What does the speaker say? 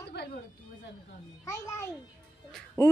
भइल बड़ तू ऐसा काम।